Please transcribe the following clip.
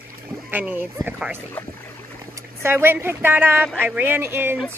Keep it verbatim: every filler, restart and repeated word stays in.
and needs a car seat. So I went and picked that up. I ran into